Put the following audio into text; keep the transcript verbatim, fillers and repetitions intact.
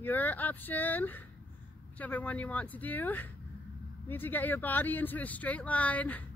Your option, whichever one you want to do. You need to get your body into a straight line.